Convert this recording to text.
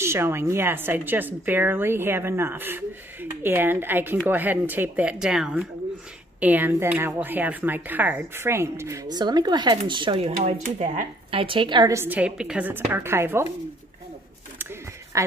Showing, yes, I just barely have enough. And I can go ahead and tape that down, and then I will have my card framed. So let me go ahead and show you how I do that. I take artist tape because it's archival. I